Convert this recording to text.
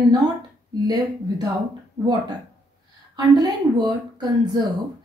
Not live without water. Underline word conserve.